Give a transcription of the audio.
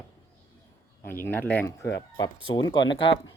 ลองยิงนัดแรงเพื่อปรับศูนย์ก่อนนะครับ